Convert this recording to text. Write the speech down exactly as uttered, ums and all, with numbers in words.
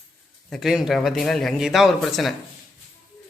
இந்த க்ளீன் பார்த்தீங்களா இல்லையா? அங்கே தான் ஒரு பிரச்சனை.